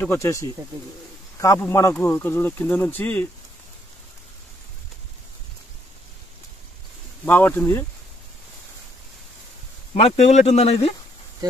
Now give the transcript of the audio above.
వచ్చేసి కాపు మనకు ఇక్కడ చూడు కింద నుంచి బాగా పట్టింది. మనకు తెగులు ఎట్టుందన్న ఇది?